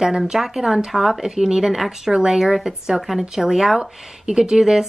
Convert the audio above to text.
Denim jacket on top if you need an extra layer if it's still kind of chilly out. You could do this.